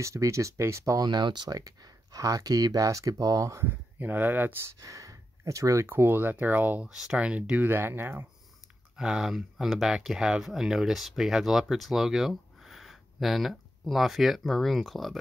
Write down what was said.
Used to be just baseball, now it's like hockey, basketball. You know, that's really cool that they're all starting to do that now. On the back you have a notice, but you have the Leopards logo, then Lafayette Maroon Club.